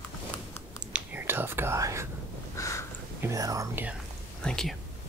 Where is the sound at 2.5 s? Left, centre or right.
Left.